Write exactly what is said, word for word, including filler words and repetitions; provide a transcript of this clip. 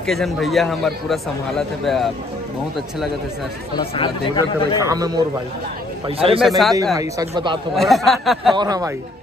के जन भैया हमार पूरा संभाला थे, बहुत अच्छा लगा था सर। थोड़ा साथ देख भाई, काम है मोर भाई, पैसा अरे मैं साथ नहीं भाई, सच बता तो भाई। और हाँ भाई।